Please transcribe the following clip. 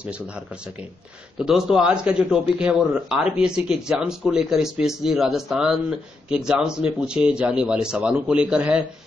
में सुधार कर सकें। तो दोस्तों, आज का जो टॉपिक है वो आरपीएससी के एग्जाम्स को लेकर, स्पेशली राजस्थान के एग्जाम्स में पूछे जाने वाले सवालों को लेकर है।